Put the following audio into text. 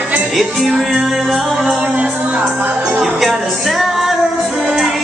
If you really love her, you've got to set her free.